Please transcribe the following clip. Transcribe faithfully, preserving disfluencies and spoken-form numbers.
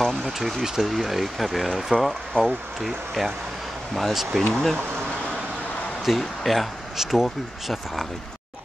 Kommer til et sted, jeg ikke har været før, og det er meget spændende. Det er Storby Safari.